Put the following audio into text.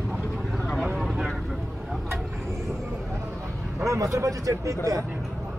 ಅಣ್ಣ, ಮೊಸರು ಬಜ್ಜಿ ಚಟ್ನಿ.